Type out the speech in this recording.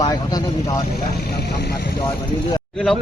บายของท่านท่านสุนทรอยู่แล้วเราทำมาทยอยมาเรื่อยๆคือเรา